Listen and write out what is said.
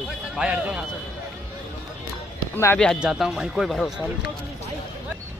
भाई हट जाओ यहाँ से। मैं भी हट जाता हूँ भाई, कोई भरोसा नहीं।